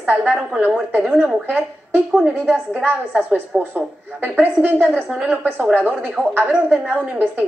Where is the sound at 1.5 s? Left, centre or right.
Right.